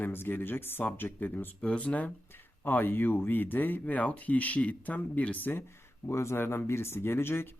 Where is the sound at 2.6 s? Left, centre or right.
Left.